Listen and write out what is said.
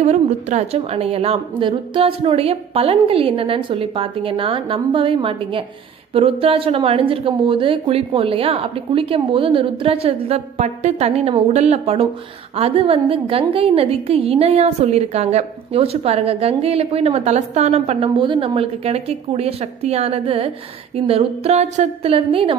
அனைவரும் ருத்ராட்சம் அணையலாம். இந்த ருத்ராட்சனுடைய பலன்கள் என்னென்னு சொல்லி பார்த்தீங்கன்னா நம்பவே மாட்டீங்க. இப்போ ருத்ராட்சம் நம்ம அணிஞ்சிருக்கும் போது குளிப்போம் இல்லையா? அப்படி குளிக்கும் போது அந்த ருத்ராட்சத்தை பட்டு தண்ணி நம்ம உடல்ல படும். அது வந்து கங்கை நதிக்கு இணையா சொல்லியிருக்காங்க. யோசிச்சு பாருங்க, கங்கையில போய் நம்ம தலஸ்தானம் பண்ணும்போது நம்மளுக்கு கிடைக்கக்கூடிய சக்தியானது இந்த ருத்ராட்சத்திலிருந்தே.